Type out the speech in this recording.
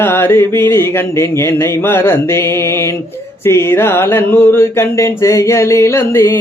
ஆறு விழி கண்டேன் என்னை மறந்தேன். சீராளன் ஊரு கண்டேன் செயலிழந்தேன்.